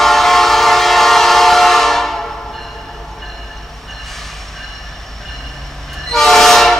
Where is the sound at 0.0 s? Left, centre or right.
Centre.